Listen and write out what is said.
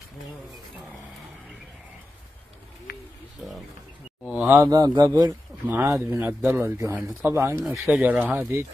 وهذا قبر معاذ بن عبد الله الجهني. طبعا الشجرة هذه.